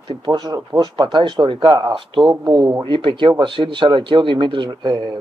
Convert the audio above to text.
Πώς πατάει ιστορικά αυτό που είπε και ο Βασίλης αλλά και ο Δημήτρης.